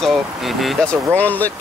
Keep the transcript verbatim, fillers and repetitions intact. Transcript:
So mm-hmm. that's a Roland.